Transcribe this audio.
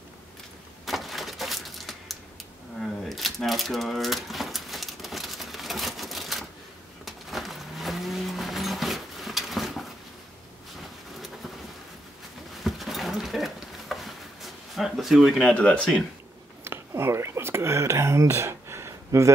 All right, mouth guard. Okay. All right, let's see what we can add to that scene. All right, let's go ahead and move that.